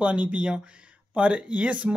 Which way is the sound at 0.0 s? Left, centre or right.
Right.